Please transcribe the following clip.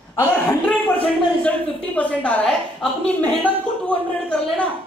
अगर 100% में रिजल्ट 50% आ रहा है, अपनी मेहनत को 200 कर लेना।